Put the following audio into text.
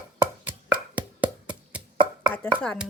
อาจจะสั่น